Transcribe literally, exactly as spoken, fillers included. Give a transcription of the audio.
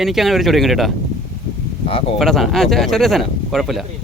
എനിക്കങ്ങനെ ഒരു ചൊടിയും കേട്ടോ. ആ. പെടാ സാധനം. ആ, ചെ- ചെറിയ സാധനം, കുഴപ്പമില്ല.